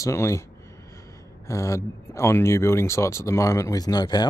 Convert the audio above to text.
Certainly on new building sites at the moment with no power.